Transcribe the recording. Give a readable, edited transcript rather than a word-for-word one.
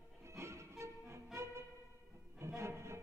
(no speech)